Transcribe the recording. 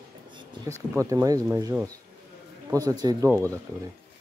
Vezi că poate mai ies mai jos. Poți să-ți iei două dacă vrei.